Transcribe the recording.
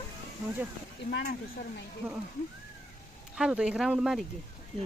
હું જો. એ માણસથી શરમાઈ ગઈ. સારું, તો એક રાઉન્ડ મારી ગઈ.